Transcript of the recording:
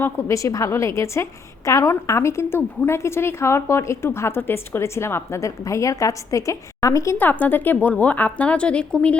আমার খুব বেশি ভালো লেগেছে, কারণ আমি কিন্তু ভুনা খিচুড়ি খাওয়ার পর একটু ভাতও টেস্ট করেছিলাম আপনাদের ভাইয়ার কাছ থেকে। আমি কিন্তু আপনাদেরকে বলবো, আপনারা যদি কুমিল্লা